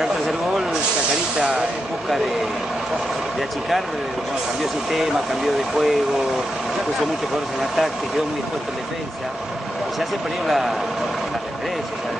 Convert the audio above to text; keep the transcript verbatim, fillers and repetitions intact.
El tercer gol, Chacarita en busca de, de achicar, bueno, cambió sistema, cambió de juego, puso muchos jugadores en ataque, quedó muy expuesto en defensa, y ya se perdió la, la referencia. Ya.